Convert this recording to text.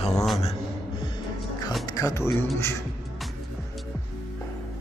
Tamamen kat kat oyulmuş.